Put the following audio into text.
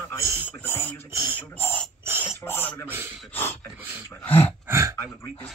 I speak with the same music to his children? Henceforth will I remember this secret, and it will change my life. I will greet this.